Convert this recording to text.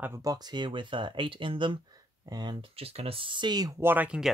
I have a box here with 8 in them, and just gonna see what I can get.